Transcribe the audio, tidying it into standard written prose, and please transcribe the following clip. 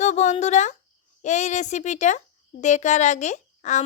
তো বন্ধুরা, এই রেসিপিটা দেখার আগে।